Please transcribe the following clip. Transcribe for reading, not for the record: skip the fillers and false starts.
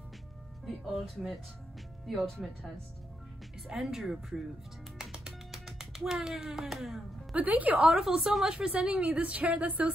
The ultimate test. Is Andrew approved? Wow. But thank you, Autiful, so much for sending me this chair. That's so